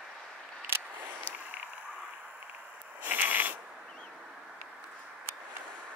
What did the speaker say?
(no speech)